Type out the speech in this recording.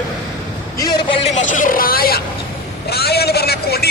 ഈ ഒരു പള്ളി മസ്ജിദ് റായ, റായ എന്ന് പറഞ്ഞ കൊടി.